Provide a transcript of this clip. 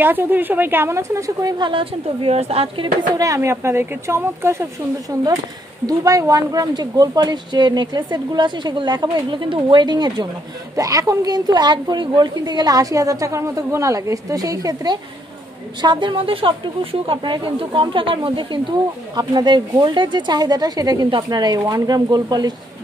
চৌধুরী, সবাই কেমন আছেন? আশা করি ভালো আছেন। তো ভিউয়ার্স, আজকের এপিসোডে আমি আপনাদেরকে চমৎকার সব সুন্দর সুন্দর দুবাই 1 গ্রাম যে গোল্ড পলিশ যে নেকলেস সেটগুলো আছে সেগুলো দেখাবো। এগুলো কিন্তু ওয়েডিং এর জন্য। তো এখন কিন্তু এক ভরি গোল্ড কিনতে গেলে 80,000 টাকার মতো গোনা লাগে। তো সেই ক্ষেত্রে সাধ্যের মধ্যে সবটুকু সুখ আপনারা কিন্তু কম টাকার মধ্যে কিন্তু আপনাদের গোল্ডের যে চাহিদাটা সেটা কিন্তু আপনারা এই 1 গ্রাম গোল্ড পলিশ।